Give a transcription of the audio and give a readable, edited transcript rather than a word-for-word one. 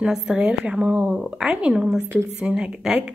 الصغير في عمره عامين ونص 3 سنين هكذاك.